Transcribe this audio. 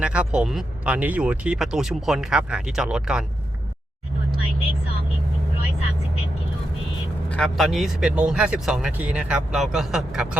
นะครับผมตอนนี้อยู่ที่ประตูชุมพลครับ หาที่จอดรถก่อน ถนนหมายเลข2อีก131 กิโลเมตร ครับ ตอนนี้ 11โมง52 นาทีนะครับ เราก็ขับเข้า